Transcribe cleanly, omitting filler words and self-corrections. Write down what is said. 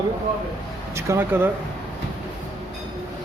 Çıkana kadar.